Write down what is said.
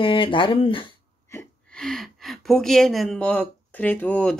나름 보기에는 뭐 그래도.